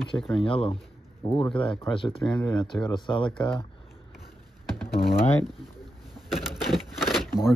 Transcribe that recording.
Kicker in yellow. Ooh, look at that. Chrysler 300 and a Toyota Celica. All right. More.